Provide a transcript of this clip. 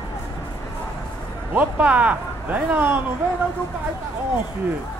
Opa! Vem não, não vem não que o pai tá on, filho.